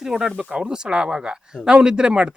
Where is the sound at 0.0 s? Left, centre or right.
Centre.